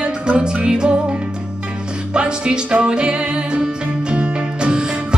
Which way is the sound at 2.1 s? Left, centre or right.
Right.